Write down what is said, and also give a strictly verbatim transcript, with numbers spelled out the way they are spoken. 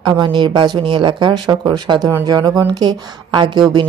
আমার নির্বাচনী এলাকার সকল সাধারণ জনগণকে আগেও।